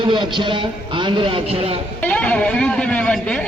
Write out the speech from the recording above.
అక్షర, ఆంధ్ర అక్షర. వైవిధ్యం ఏమంటే.